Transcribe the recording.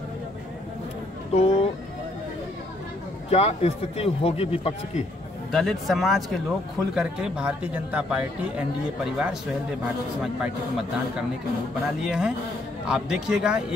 तो क्या स्थिति होगी विपक्ष की? दलित समाज के लोग खुल करके भारतीय जनता पार्टी, एनडीए परिवार, सुहेलदेव भारतीय समाज पार्टी को मतदान करने के मूड बना लिए हैं। आप देखिएगा।